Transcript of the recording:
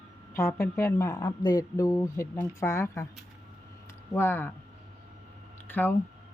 พาเพื่อนๆมาอัปเดตดูเห็ดนางฟ้าค่ะ ว่า เขา